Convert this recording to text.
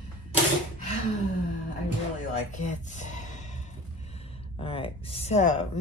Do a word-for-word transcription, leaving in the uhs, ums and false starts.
I really like it. All right, so.